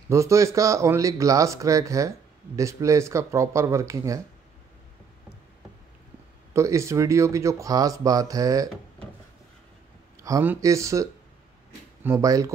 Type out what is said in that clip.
दोस्तों इसका only glass crack है, डिस्प्ले इसका प्रॉपर वर्किंग है। तो इस वीडियो की जो ख़ास बात है, हम इस मोबाइल को।